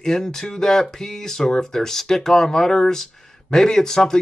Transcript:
into that piece or if they're stick-on letters. Maybe it's something